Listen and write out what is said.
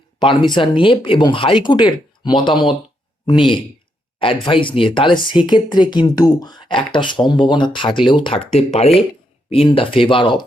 Permission নিয়ে এবং হাইকোর্টের মতামত নিয়ে, অ্যাডভাইস নিয়ে, তাহলে সেক্ষেত্রে কিন্তু একটা সম্ভাবনা থাকলেও থাকতে পারে in the favour of.